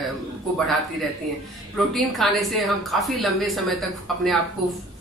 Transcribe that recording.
को बढ़ाती रहती हैं। प्रोटीन खाने से हम काफ़ी लंबे समय तक अपने आप को